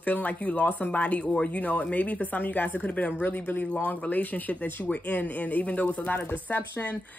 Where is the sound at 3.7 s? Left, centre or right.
Left.